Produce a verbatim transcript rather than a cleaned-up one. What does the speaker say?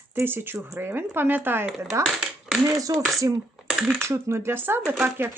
Тисячу гривень. Пам'ятаєте, да? Не зовсім відчутно для себе, так як.